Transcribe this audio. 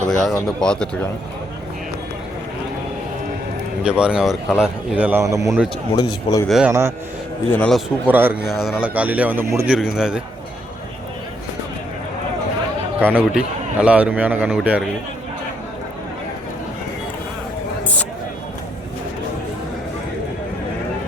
அதுக்காக வந்து பார்த்துட்ருக்காங்க. இங்கே பாருங்கள், ஒரு கலர் இதெல்லாம் வந்து முடிஞ்சு போலக்குது. ஆனால் இது நல்லா சூப்பராக இருக்குங்க. அதனால் காலையிலே வந்து முடிஞ்சிருக்குங்க. இது கண்ணுக்குட்டி நல்லா அருமையான கண்ணுக்குட்டியாக இருக்குது.